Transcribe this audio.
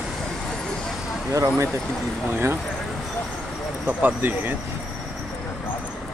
Geralmente aqui de manhã é topado de gente.